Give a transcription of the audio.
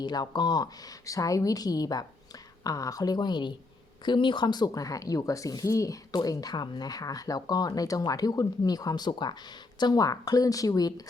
แล้วก็ใช้วิธีแบบเขาเรียกว่าไงดี คือมีความสุขนะคะอยู่กับสิ่งที่ตัวเองทำนะคะ แล้วก็ในจังหวะที่คุณมีความสุขอะจังหวะคลื่นชีวิต